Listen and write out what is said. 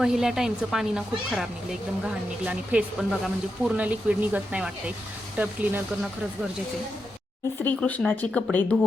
पहिल्या टाईमचं पाणी ना खूप खराब निघलं, एकदम घाण निघलं. आणि फेस पण बघा, म्हणजे पूर्ण लिक्विड निघत नाही वाटतंय. टब क्लीनर करणं खरंच गरजेचं आहे. श्रीकृष्णाची कपडे धुवून.